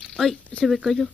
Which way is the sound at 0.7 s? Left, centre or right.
Centre.